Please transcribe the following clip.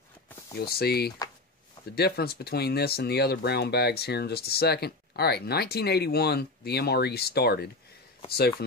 You'll see the difference between this and the other brown bags here in just a second. Alright, 1981, the MRE started. So from